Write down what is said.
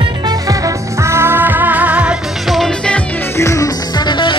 I just wanna dance with you.